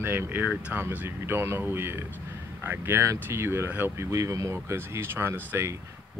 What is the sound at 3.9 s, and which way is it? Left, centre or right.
Speech, right.